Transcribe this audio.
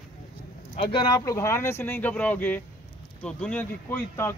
अगर आप लोग हारने से नहीं घबराओगे तो दुनिया की कोई ताकत।